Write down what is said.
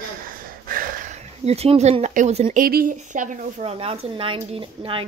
Your team's in, it was an 87 overall. Now it's a 99.